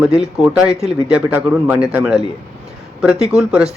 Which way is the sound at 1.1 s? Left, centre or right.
Centre.